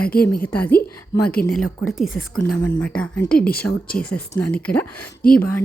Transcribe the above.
అలాగే మిగతాది మా గిన్నెలో కూడా తీసేసుకున్నాం అనమాట. అంటే డిష్ అవుట్ చేసేస్తున్నాను ఇక్కడ. ఈ.